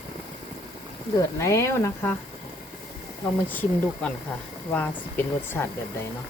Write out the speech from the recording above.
เดือดแล้วนะคะ เรามาชิมดูก่อนค่ะ ว่าสิเป็นรสชาติแบบใดเนาะ